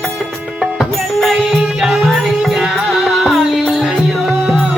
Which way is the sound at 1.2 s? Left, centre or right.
Centre.